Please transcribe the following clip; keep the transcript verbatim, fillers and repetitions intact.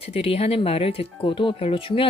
들이 하는 말을 듣고도 별로 중요하지.